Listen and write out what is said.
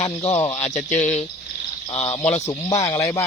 ท่านก็อาจจะเจอ มรสุมบ้างอะไรบ้าง